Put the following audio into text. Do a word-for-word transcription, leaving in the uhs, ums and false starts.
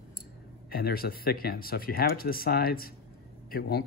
and there's a thick end. So if you have it to the sides, it won't